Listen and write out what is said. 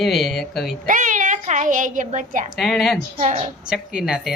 એવી હે કવિતા. ત્રણ આખા હે જે બચ્ચા. ત્રણ હે ને? હા. ચક્કીના તે.